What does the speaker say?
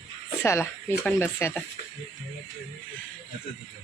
चला, मी पण बसते आता.